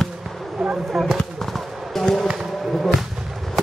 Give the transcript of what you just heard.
Pierwszy.